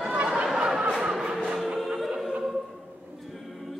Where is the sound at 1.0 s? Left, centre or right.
Centre.